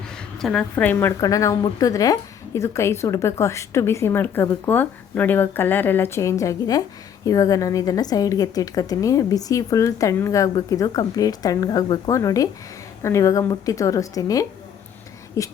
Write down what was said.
ಚೆನ್ನಾಗಿ ಫ್ರೈ ಮಾಡ್ಕೊಂಡು ನಾವು ಮುಟ್ಟಿದ್ರೆ ಇದು ಕೈ ಸುಡಬೇಕು, ಅಷ್ಟು ಬಿಸಿ ಮಾಡ್ಕೋಬೇಕು. ನೋಡಿ, ಇವಾಗ ಕಲರೆಲ್ಲ ಚೇಂಜ್ ಆಗಿದೆ. ಇವಾಗ ನಾನು ಇದನ್ನು ಸೈಡ್ಗೆ ಎತ್ತಿಟ್ಕೋತೀನಿ. ಬಿಸಿ ಫುಲ್ ತಣ್ಣಗಾಗಬೇಕು, ಇದು ಕಂಪ್ಲೀಟ್ ತಣ್ಣಗಾಗಬೇಕು. ನೋಡಿ, ನಾನು ಇವಾಗ ಮುಟ್ಟಿ ತೋರಿಸ್ತೀನಿ. ಇಷ್ಟು.